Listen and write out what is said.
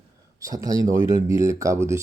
사탄이 너희를 밀 까부듯이.